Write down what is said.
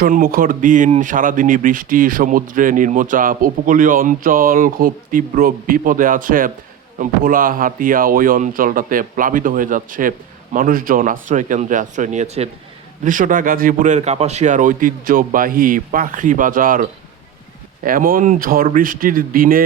মুখর দিন, সারাদিনই বৃষ্টি, সমুদ্রে নিম্নচাপ, উপকূলীয় অঞ্চল খুব তীব্র বিপদে আছে। ভোলা, হাতিয়া ওই অঞ্চলটাতে প্লাবিত হয়ে যাচ্ছে, মানুষজন আশ্রয় কেন্দ্রে আশ্রয় নিয়েছে। দৃশ্যটা গাজীপুরের কাপাসিয়ার ঐতিহ্যবাহী পাখরি বাজার। এমন ঝড় বৃষ্টির দিনে।